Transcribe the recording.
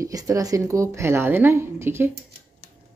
इस तरह से इनको फैला देना है, ठीक है।